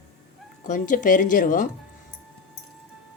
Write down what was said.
கொஞ்சம் பெருஞ்சீரகம்.